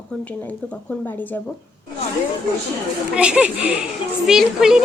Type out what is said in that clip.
কখন ট্রেন আসবে, কখন বাড়ি যাব। সিল খুলিনি।